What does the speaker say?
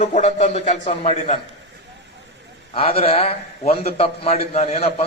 ಕೊಡಂತ ಒಂದು ಕೆಲಸವನ್ನು ಮಾಡಿ ನಾನು. ಆದ್ರೆ ಒಂದು ತಪ್ಪು ಮಾಡಿದ್ ನಾನು ಏನಪ್ಪ.